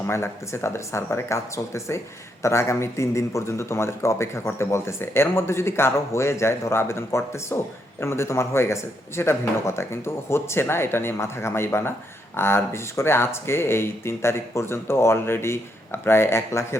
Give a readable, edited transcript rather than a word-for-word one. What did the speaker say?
সময় লাগতেছে, তাদের সার্ভারে কাজ চলতেছে, তারা আগামী 3 দিন পর্যন্ত তোমাদেরকে অপেক্ষা করতে বলতেছে। এর মধ্যে যদি কারো হয়ে যায়, ধরো আবেদন করতেছো, এর মধ্যে তোমার হয়ে গেছে, সেটা ভিন্ন কথা, কিন্তু হচ্ছে না, এটা নিয়ে মাথা ঘামাইবা না। আর বিশেষ করে আজকে এই 3 তারিখ পর্যন্ত অলরেডি প্রায় 1 লাখের